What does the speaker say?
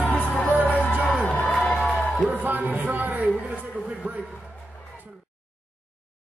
Christopher Bird, ladies and gentlemen. We're Finding Friday. We're going to take a quick break.